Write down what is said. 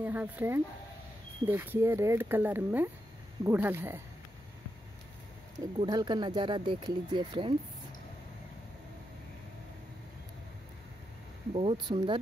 यहाँ फ्रेंड देखिए red colour में गुड़हल है। गुड़हल का नज़ारा देख लीजिए फ्रेंड्स, बहुत सुंदर।